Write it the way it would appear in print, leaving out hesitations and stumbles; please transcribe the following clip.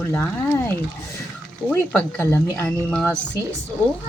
Gulay. Uy, pagkalami ani, mga sis. Oh.